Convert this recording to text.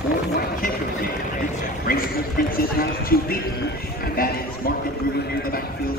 White Kickerland. It's Graceful Princess has two beaten, and that is Market Brewer near the backfield.